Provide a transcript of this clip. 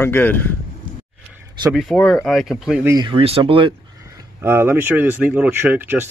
Good. So before I completely reassemble it, let me show you this neat little trick just